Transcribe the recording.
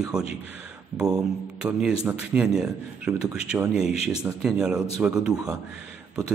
Chodzi, bo to nie jest natchnienie, żeby do kościoła nie iść, jest natchnienie, ale od złego ducha, bo to